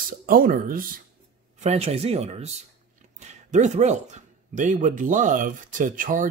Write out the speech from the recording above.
Owners, franchisee owners, they're thrilled. They would love to charge.